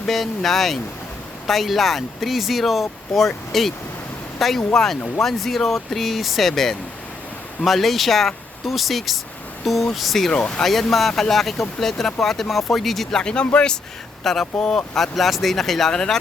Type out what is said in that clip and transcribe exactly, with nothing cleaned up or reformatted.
Nine, Thailand three zero four eight, Taiwan one zero three seven, Malaysia two six two zero. Ayan mga kalaki, kompleto na po ating mga four-digit lucky numbers. Tara po at last day na kailangan na natin.